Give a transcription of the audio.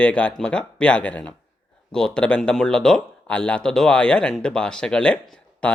വിവേകാത്മക വ്യാകരണം. ഗോത്രബന്ധമുള്ളതോ അല്ലാത്തതോ ആയ രണ്ട് ഭാഷകളെ.